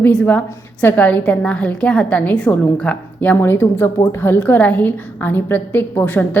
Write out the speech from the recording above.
भिजवा. सकाळी त्यांना हलक्या हाताने सोलून खा. यामुळे तुमचं पोट हलकं राहील आणि प्रत्येक पोषण.